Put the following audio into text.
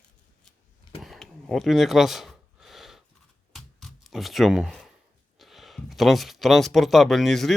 От він якраз в цьому. В транспортабельній зріз.